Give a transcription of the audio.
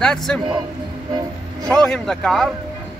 That's simple. Show him the car.